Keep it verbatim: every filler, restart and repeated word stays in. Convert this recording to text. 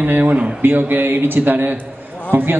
Eh, bueno, biok eh, iritsita ere konfiantza.